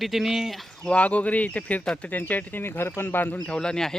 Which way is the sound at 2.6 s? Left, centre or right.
Left.